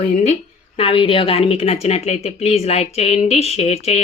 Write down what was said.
నా వీడియో కానీ మీకు నచ్చినట్లయితే ప్లీజ్ లైక్ చేయండి, షేర్ చేయండి.